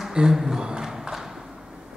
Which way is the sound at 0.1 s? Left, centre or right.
Centre.